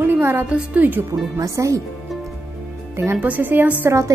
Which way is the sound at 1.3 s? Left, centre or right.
Right.